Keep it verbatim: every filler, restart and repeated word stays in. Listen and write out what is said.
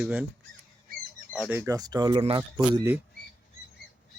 দিবেন। আর এই গাছটা হলো নাক ফজলি।